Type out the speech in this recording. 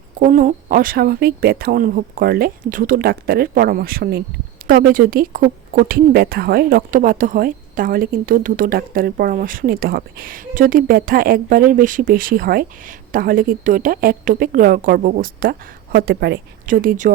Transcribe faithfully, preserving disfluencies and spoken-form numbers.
কোনো অস্বাভাবিক ব্যথা অনুভব করলে দ্রুত ডাক্তারের পরামর্শ নিন। তবে যদি খুব কঠিন ব্যথা হয়, রক্তপাত হয়, তাহলে কিন্তু দ্রুত ডাক্তারের পরামর্শ নিতে হবে। যদি ব্যথা একবারের বেশি বেশি হয়, তাহলে কিন্তু এটা একটোপিক গর্ভাবস্থা হতে পারে। যদি জ্বর।